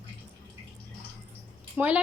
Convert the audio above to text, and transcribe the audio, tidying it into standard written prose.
ময়লা।